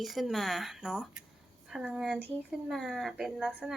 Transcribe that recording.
ขึ้นมาเนาะ พลังงานที่ขึ้นมาเป็นลักษณะ